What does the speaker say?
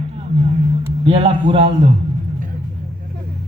2 લાખ પૂરા હાલ દો.